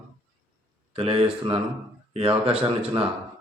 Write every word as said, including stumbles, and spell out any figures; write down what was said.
తెలియజేస్తున్నాను. ఈ అవకాశాన్ని ఇచ్చిన.